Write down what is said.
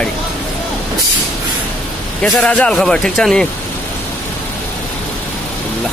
के छ राजा, हालखबर ठिक छ नि? ल।